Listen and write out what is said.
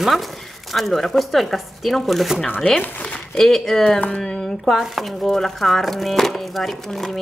Allora, questo è il cassettino, quello finale, e qua tengo la carne, i vari condimenti.